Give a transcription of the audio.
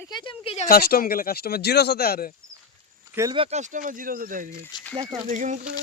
Custom গেলে customer জিরোর সাথে আরে খেলবে, কাস্টমার জিরোর সাথে হারবে। দেখো। দেখি মুখ।